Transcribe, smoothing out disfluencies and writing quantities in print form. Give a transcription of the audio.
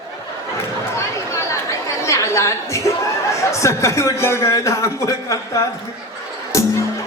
Sorry, मला ऐकायला नाही आला. सकाळी उठल्यावर काय आंघोळ करतात.